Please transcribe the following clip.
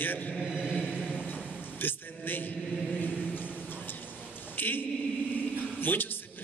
Está en ley. Y muchos se